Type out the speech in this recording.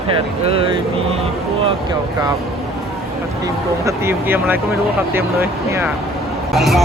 แผ่นเอ้ยมีพวกเกี่ยวกับ stream เกมอะไรก็ไม่รู้ครับเต็มเลยเนี่ย